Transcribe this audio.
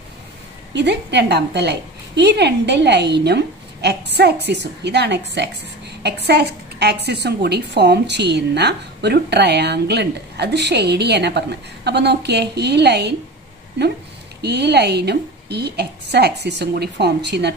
ഇത് രണ്ടാമത്തെ ലൈൻ. ഈ രണ്ട് ലൈനും എക്സ് ആക്സിസും, ഇതാണ് X axis, X ആക്സിസും കൂടി ഫോം ചെയ്യുന്ന ഒരു ട്രയാങ്കിൾ ഉണ്ട്. അത് ഷെയ്ഡ് ചെയ്യാനാ പറഞ്ഞത്. അപ്പൊ നോക്കിയേ, ഈ ലൈനും ഈ ലൈനും ഈ എക്സ് ആക്സിസും കൂടി ഫോം ചെയ്യുന്ന